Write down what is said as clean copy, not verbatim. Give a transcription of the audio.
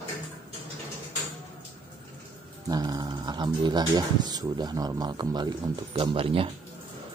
Nah, alhamdulillah ya, sudah normal kembali untuk gambarnya.